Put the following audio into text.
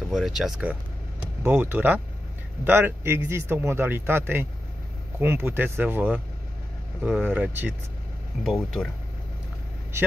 Vă răcească băutura, dar există o modalitate cum puteți să vă răciți băutura. Și